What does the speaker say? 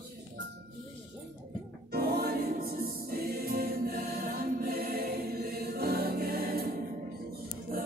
Born into sin that I may live again.